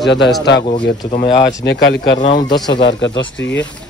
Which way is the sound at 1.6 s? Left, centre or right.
Left.